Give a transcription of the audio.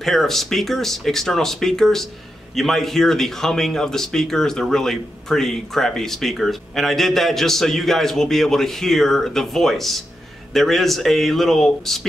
Pair of speakers, external speakers. You might hear the humming of the speakers. They're really pretty crappy speakers. And I did that just so you guys will be able to hear the voice. There is a little